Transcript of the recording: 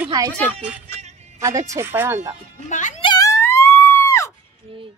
Hi చెప్పు. అదే చెప్పదా అంట.